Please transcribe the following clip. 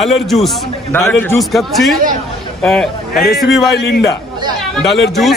ডালের জুস খাচ্ছি, recipe by Linda. ডালের জুস।